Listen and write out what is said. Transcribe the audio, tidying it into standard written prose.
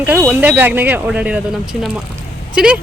ಒಂದೇ ಬ್ಯಾಗ್ನಾಗೆ ಓಡಾಡಿರೋದು ನಮ್ಮ ಚಿನ್ನಮ್ಮ. ಚಿನ್ನಿ.